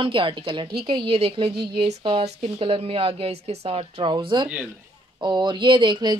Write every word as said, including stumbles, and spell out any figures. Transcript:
के आर्टिकल है, ठीक है। ये देख लें जी, ये इसका स्किन कलर में आ गया, इसके साथ ट्राउजर। और ये देख लें।